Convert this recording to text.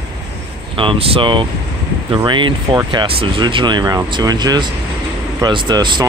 So the rain forecast was originally around 2 inches, but as the storm